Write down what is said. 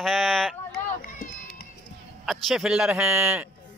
है, अच्छे फील्डर हैं।